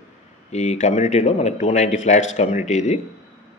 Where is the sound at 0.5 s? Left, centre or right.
Left.